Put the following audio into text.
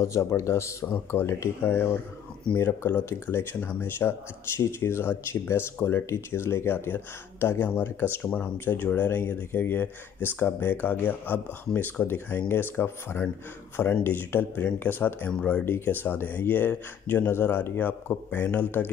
बहुत ज़बरदस्त क्वालिटी का है और मीरब क्लोथिंग कलेक्शन हमेशा अच्छी चीज़, अच्छी बेस्ट क्वालिटी चीज़ लेके आती है ताकि हमारे कस्टमर हमसे जुड़े रहें। ये देखिए, ये इसका बैक आ गया। अब हम इसको दिखाएंगे इसका front digital print के साथ, एम्ब्रॉयडरी के साथ है। ये जो नज़र आ रही है आपको पैनल तक।